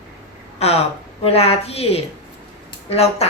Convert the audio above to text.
เวลาที่ เราตัด